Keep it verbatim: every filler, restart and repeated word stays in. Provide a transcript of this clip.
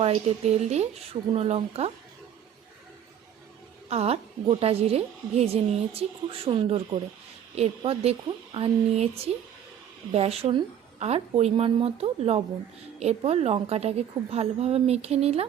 কড়াইতে তেল দিয়ে শুকনো লঙ্কা আর গোটা জিরে ভেজে নিয়েছি খুব সুন্দর করে। এরপর দেখুন আর নিয়েছি বেসন আর পরিমাণ মতো লবণ। এরপর লঙ্কাটাকে খুব ভালোভাবে মেখে নিলাম।